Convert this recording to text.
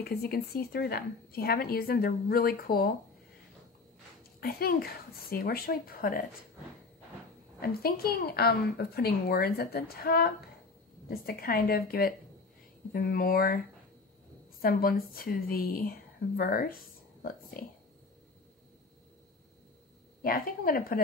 Because you can see through them. If you haven't used them, they're really cool. I think, let's see, where should we put it? I'm thinking of putting words at the top just to kind of give it even more semblance to the verse. Let's see. Yeah, I think I'm going to put it.